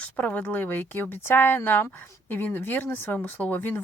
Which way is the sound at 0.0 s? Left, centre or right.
Left.